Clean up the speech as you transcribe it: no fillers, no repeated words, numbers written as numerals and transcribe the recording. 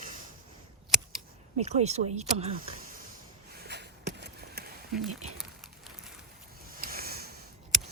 ไม่ค่อยสวยอีกต่างหาก นี่